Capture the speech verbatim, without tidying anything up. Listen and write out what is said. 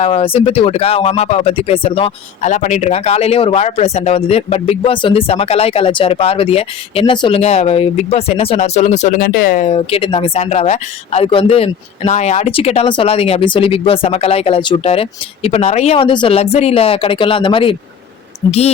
Sympathy ஓட்டுக்காக அவங்க அம்மா அப்பாவை பற்றி பேசுறதும் அதெல்லாம் பண்ணிட்டு இருக்காங்க. காலையிலேயே ஒரு வாழைப்பழ சண்டை வந்தது. பட் பிக் பாஸ் வந்து செம கலாய் கலாச்சாரு பார்வதியை. என்ன சொல்லுங்க, பிக் பாஸ் என்ன சொன்னார் சொல்லுங்க சொல்லுங்கன்ட்டு கேட்டிருந்தாங்க சாண்ட்ராவை. அதுக்கு வந்து நான் அடிச்சு கேட்டாலும் சொல்லாதீங்க அப்படின்னு சொல்லி பிக் பாஸ் செம கலாய் கலாய்ச்சி விட்டாரு. இப்போ நிறைய வந்து லக்ஸரியில கிடைக்கும்ல அந்த மாதிரி கீ.